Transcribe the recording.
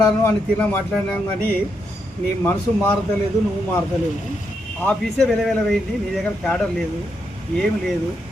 అని తీరా మాట్లాడినాం కానీ నీ మనసు మారతలేదు, నువ్వు మారతలేవు. ఆఫీసే వెలవెలవైంది, నీ దగ్గర క్యాడర్ లేదు, ఏమి లేదు.